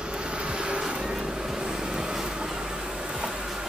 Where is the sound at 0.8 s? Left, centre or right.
Centre.